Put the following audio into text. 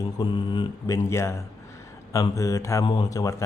ถึงคุณเบญญา อำเภอท่าม่วงจังหวัดกา